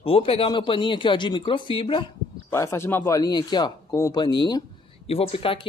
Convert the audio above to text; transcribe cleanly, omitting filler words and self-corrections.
Vou pegar o meu paninho aqui, ó, de microfibra. Vai fazer uma bolinha aqui, ó, com o paninho. E vou aplicar aqui,